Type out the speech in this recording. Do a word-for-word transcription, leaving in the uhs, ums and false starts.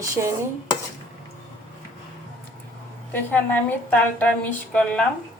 মিশিয়ে নিই। এখানে আমি তালটা মিশ করলাম।